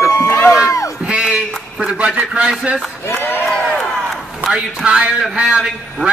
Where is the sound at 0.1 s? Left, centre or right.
Left.